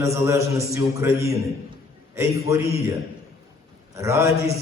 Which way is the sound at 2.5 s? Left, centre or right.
Centre.